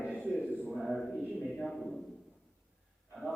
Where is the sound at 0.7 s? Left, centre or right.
Centre.